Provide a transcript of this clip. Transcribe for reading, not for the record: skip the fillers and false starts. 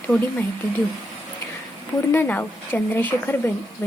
थोडी माहिती घेऊ. पूर्ण नाव चंद्रशेखर.